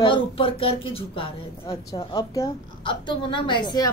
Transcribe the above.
और ऊपर करके झुका रहे थे। अच्छा, अब क्या? अब तो ना ऐसे।